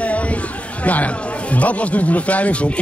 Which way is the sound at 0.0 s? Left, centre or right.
Left.